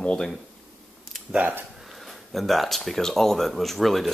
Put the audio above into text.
Molding that and that, because all of it was really